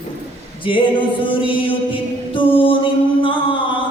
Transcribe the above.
ಜೇನು ಸುರಿಯುತ್ತಿತ್ತು ನಿನ್ನ.